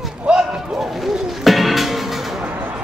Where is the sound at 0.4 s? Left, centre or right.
Right.